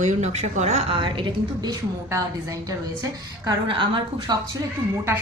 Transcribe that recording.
ময়ূর নকশা করা, আর এটা কিন্তু বেশ মোটা ডিজাইনটা রয়েছে, কারণ আমার খুব শখ ছিল একটু মোটা।